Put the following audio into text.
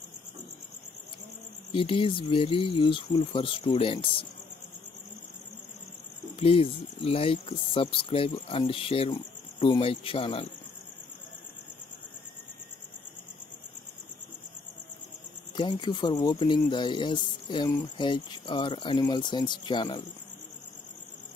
It is very useful for students. Please like, subscribe and share to my channel. Thank you for opening the SMHR Animal Science channel.